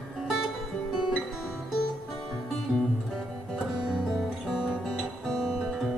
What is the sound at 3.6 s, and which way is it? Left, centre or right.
Music, centre.